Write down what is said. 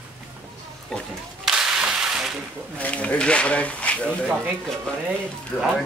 Đây, dựa vào đây. Cho cái cửa vào đây. Dựa vào đây.